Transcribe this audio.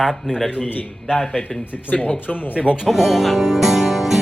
าร์จ1นาที อันนี้รู้จริง ได้ไปเป็น10ชั่วโมง 16ชั่วโมง 16ชั่วโมงอ่ะ